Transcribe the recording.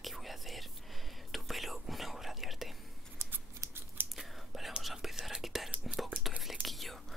Aquí voy a hacer tu pelo una obra de arte. Vale, vamos a empezar a quitar un poquito de flequillo.